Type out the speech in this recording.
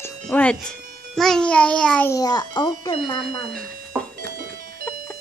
What? Yeah. Okay, Mama.